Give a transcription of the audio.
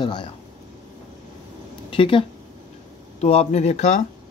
आया। ठीक है, तो आपने देखा।